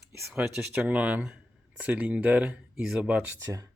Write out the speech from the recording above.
I słuchajcie, ściągnąłem cylinder i zobaczcie.